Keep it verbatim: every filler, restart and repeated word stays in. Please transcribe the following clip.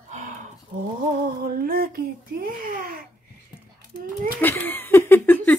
Oh, look at that. Look at that.